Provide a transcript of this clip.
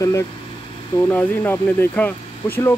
तो नाज़रीन, आपने देखा कुछ लोग।